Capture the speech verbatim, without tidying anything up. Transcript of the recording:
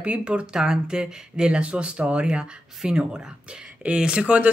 Più importante della sua storia finora. E secondo